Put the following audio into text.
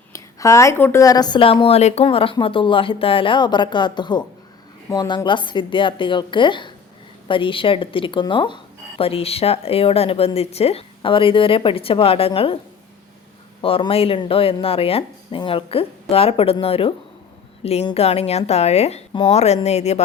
Hi കൂട്ടുകാർ, അസ്സലാമു അലൈക്കും വറഹ്മത്തുള്ളാഹി തആല വബറകാതുഹു. മൂന്നാം ക്ലാസ് വിദ്യാർത്ഥികൾക്ക് പരീക്ഷ എടുത്തിരിക്കുന്നു. പരീക്ഷയോടനുബന്ധിച്ച് അവർ ഇതുവരെ പഠിച്ച പാഠങ്ങൾ ഓർമ്മയിലുണ്ടോ എന്നറിയാൻ നിങ്ങൾക്ക് ഉപകാരപ്പെടുന്ന ഒരു ലിങ്കാണ് ഞാൻ താഴെ മോർ എന്നെഴുതിയ.